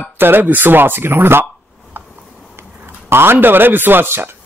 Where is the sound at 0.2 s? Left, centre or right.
Right.